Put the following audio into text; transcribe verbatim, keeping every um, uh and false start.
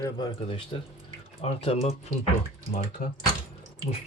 Merhaba arkadaşlar. Artama Punto marka.